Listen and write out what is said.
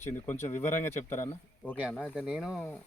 వచ్చింది, కొంచెం వివరంగా చెప్తారన్న? ఓకే అన్న, అయితే నేను